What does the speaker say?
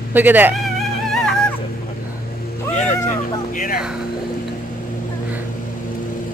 Look at that. Get her, Kendall. Get her.